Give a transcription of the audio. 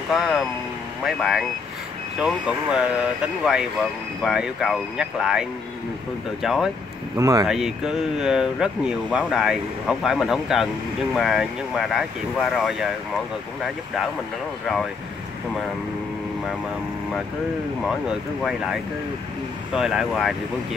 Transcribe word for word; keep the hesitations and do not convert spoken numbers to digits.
Có mấy bạn xuống cũng tính quay và, và yêu cầu nhắc lại, Phương từ chối. Đúng rồi. Tại vì cứ rất nhiều báo đài, không phải mình không cần, nhưng mà nhưng mà đã chuyện qua rồi và mọi người cũng đã giúp đỡ mình rồi, nhưng mà mà mà mà cứ mỗi người cứ quay lại, cứ coi lại hoài thì Phương chịu.